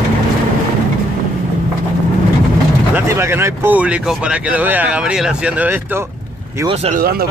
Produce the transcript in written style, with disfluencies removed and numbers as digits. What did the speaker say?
Lástima que no hay público para que lo vea Gabriel haciendo esto y vos saludando.